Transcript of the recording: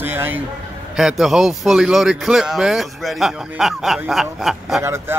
I ain't had the whole fully loaded clip, man. I was ready, you know what I mean? But, you know, I got 1,000.